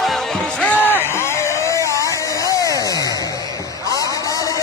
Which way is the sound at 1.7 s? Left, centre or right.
Left.